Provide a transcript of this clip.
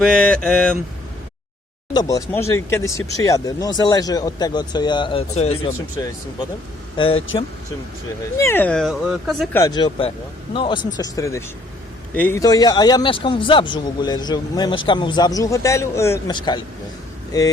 Podobалось, może kiedyś się przyjadę. No zależy od tego, co ja zrobię. Czym przyjechałeś? Samochodem? Czym? Czym przyjechałeś? Nie, KZK GOP. No 840. I to ja, a ja mieszkam w Zabrzu w ogóle, że my mieszkamy w Zabrzu w hotelu, mieszkali.